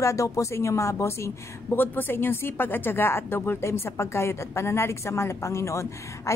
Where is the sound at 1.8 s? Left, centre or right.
Left.